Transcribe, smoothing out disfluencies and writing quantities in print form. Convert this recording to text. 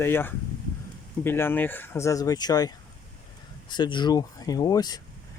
Де я біля них зазвичай сиджу. І ось.